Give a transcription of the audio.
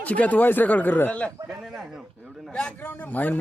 चिक्या, तू voice record कर रे. Mine.